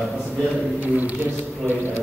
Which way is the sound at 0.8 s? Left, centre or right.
Right.